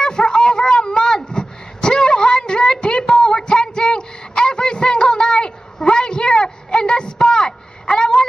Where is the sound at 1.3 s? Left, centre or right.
Left.